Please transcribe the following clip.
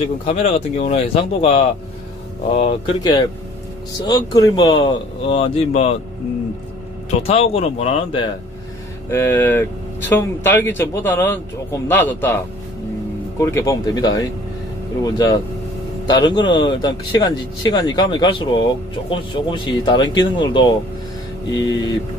지금 카메라 같은 경우는 해상도가 그렇게 썩 그리 뭐, 좋다고는 못하는데, 처음 달기 전보다는 조금 나아졌다. 그렇게 보면 됩니다. 그리고 이제 다른 거는 일단 시간이 가면 갈수록 조금씩 조금씩 다른 기능들도 이